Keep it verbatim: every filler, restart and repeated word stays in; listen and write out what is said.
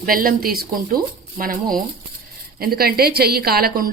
బెల్లం తీసుకుంటూ మనము, ఎందుకంటే చెయ్యి కాలకుండా.